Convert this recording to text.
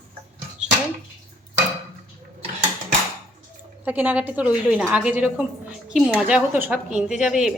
সবাই। তা কেনাকাটি তো রইলই না। আগে যেরকম কি মজা হতো, সব কিনতে যাবে।